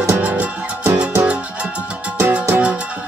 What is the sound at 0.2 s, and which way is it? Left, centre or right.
Music, right.